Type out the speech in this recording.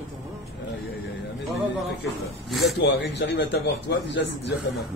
Aïe, aïe, aïe, mais t'inquiète pas. Déjà toi, rien que j'arrive à t'avoir toi, déjà c'est déjà pas mal.